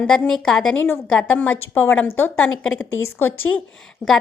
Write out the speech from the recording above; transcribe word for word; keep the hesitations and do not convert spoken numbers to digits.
అందరినీ కాదని నువ్వు గతం మర్చిపోవడంతో తను ఇక్కడికి తీసుకొచ్చి.